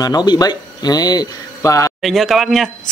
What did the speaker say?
Là nó bị bệnh. Đấy. Và đây nhá các bác nhá.